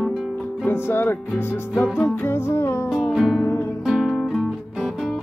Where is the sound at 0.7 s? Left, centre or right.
Left.